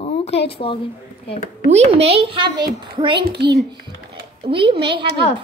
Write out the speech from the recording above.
Okay, it's vlogging. Okay. We may have a pranking. We may have a